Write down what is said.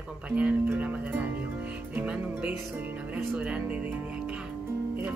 Acompañar en los programas de radio. Les mando un beso y un abrazo grande desde acá, desde.